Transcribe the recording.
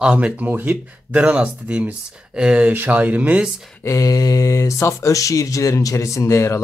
Ahmet Muhip Dıranas dediğimiz şairimiz saf öz şiircilerin içerisinde yer alan.